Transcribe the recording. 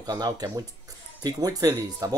Canal, que é muito... Fico muito feliz, tá bom?